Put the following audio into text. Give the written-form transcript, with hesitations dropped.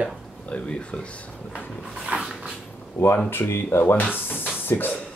I weigh first. 1 3 1 6.